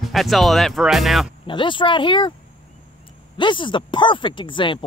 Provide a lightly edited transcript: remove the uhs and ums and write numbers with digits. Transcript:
That's all of that for right now. Now this right here, this is the perfect example.